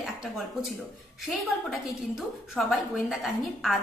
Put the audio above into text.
একটা গল্প ছিল, সেই গল্পটাকে কিন্তু সবাই গোয়েন্দা কাহিনীর আদি।